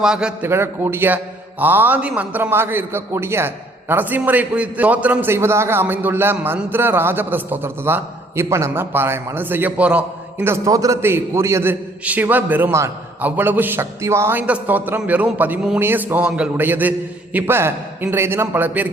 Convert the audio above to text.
திகழக்கூடிய ஆதி மந்திரமாக இருக்கக்கூடிய நரசிம்மரை குறித்து ஸ்தோத்திரம் செய்வதாக அமைந்துள்ள மந்திர ராஜபத ஸ்தோத்திரத்தை தான் இப்போ நம்ம பாராயணம் செய்ய போகிறோம். இந்த ஸ்தோத்திரத்தை கூறியது சிவபெருமான். அவ்வளவு சக்தி வாய்ந்த ஸ்தோத்திரம், வெறும் 13 ஸ்லோகங்கள் உடையது. இப்போ இன்றைய தினம் பல பேர்